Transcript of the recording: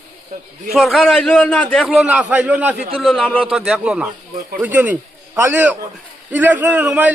সরকার আইলো না, দেখলো না, চাইলো না, চিতলো না, আমরা তো দেখলো না, বুঝছো নি? খালি ইলেকশনের সময়।